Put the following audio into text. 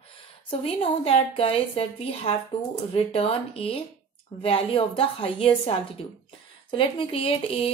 So we know that, guys, that we have to return a value of the highest altitude. So let me create a